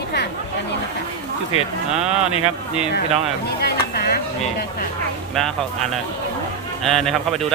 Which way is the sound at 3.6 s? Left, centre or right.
Left.